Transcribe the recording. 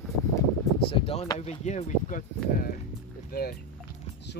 So down over here we've got the